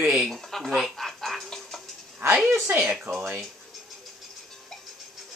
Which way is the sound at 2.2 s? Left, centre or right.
Right.